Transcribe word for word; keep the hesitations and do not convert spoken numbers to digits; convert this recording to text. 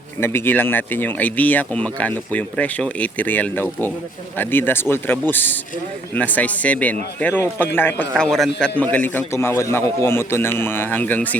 Nabigay lang natin yung idea kung magkano po yung presyo, eighty real daw po. Adidas Ultra Boost na size seven. Pero pag nakipagtawaran ka at magaling kang tumawad, makukuha mo to ng mga hanggang.